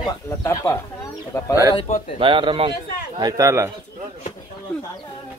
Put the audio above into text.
La tapa. La tapadera de hipote. Vaya, Ramón. Ahí está la.